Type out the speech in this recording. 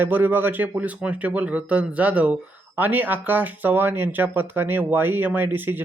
Cyber विभागाचे police constable Ratan Jadhav आणि आकाश चव्हाण यांच्या पथकाने वाई MIDC.